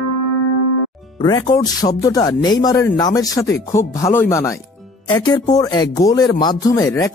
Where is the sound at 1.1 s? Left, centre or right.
Centre.